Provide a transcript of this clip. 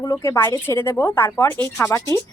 গুলোকে বাইরে ছেড়ে দেব, তারপর এই খাবারটি।